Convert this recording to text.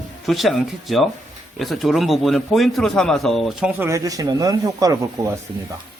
좋지 않겠죠. 그래서 저런 부분을 포인트로 삼아서 청소를 해주시면 효과를 볼 것 같습니다.